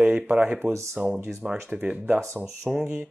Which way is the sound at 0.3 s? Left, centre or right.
Right.